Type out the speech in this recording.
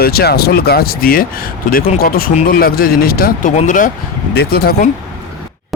হয়েছে আসল গাছ দিয়ে। তো দেখুন কত সুন্দর লাগছে জিনিসটা। তো বন্ধুরা দেখতে থাকুন।